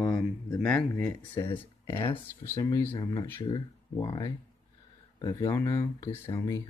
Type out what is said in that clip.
The magnet says S for some reason. I'm not sure why. But if y'all know, please tell me.